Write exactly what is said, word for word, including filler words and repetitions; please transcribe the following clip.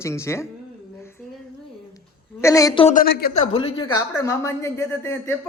છે. એટલે એ તો તને કહેતા ભૂલી ગયો કે આપણે મામા અહીંયા ગયા હતા તે.